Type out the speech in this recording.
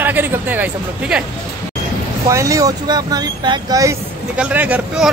करा के निकलते हैं गाइस हम लोग, ठीक है। फाइनली हो चुका है अपना भी पैक गाइस, निकल रहे हैं घर पे। और।